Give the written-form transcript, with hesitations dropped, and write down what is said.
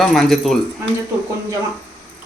மஞ்சத்தூள். மஞ்சத்தூள் கொஞ்சமாக.